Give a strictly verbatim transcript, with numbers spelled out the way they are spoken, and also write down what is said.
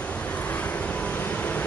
(no speech)